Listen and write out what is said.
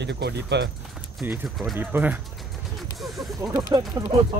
Need to go deeper. Need to go deeper.